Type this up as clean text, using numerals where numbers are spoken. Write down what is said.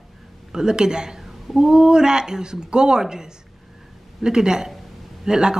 But look at that. Ooh, that is gorgeous. Look at that. Look like a